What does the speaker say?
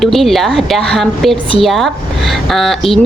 Alhamdulillah dah hampir siap. Ini.